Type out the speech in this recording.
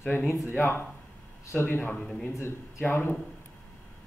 所以你只要设定好你的名字，加入。